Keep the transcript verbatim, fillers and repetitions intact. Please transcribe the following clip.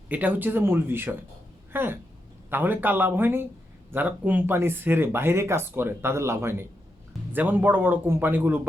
এটা হচ্ছে যে মূল বিষয়। হ্যাঁ, তাহলে কার লাভ হয়নি? যারা কোম্পানি ছেড়ে বাইরে কাজ করে তাদের লাভ হয়নি। যেমন বড় বড় কোম্পানিগুলো।